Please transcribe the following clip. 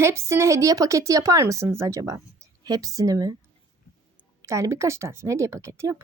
Hepsini hediye paketi yapar mısınız acaba? Hepsini mi? Yani birkaç tanesini hediye paketi yap.